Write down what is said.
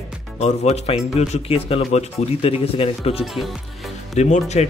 और watch find भी हो चुकी है, इसका मतलब वॉच पूरी तरीके से कनेक्ट हो चुकी है। रिमोट।